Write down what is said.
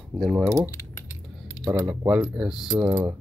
De nuevo, para la cual es